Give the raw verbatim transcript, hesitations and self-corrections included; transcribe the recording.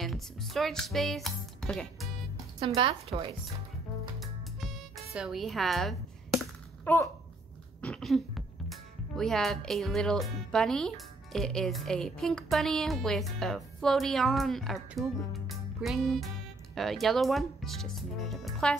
And some storage space. Okay, some bath toys. So we have, oh, we have a little bunny. It is a pink bunny with a floaty on, or tube ring, a yellow one. It's just made out of a plastic.